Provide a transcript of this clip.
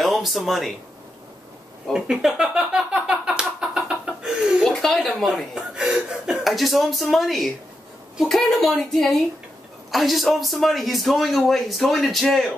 I owe him some money. Oh. What kind of money? I just owe him some money. What kind of money, Danny? I just owe him some money. He's going away. He's going to jail.